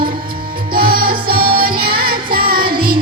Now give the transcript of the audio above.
तो सोन्याचा.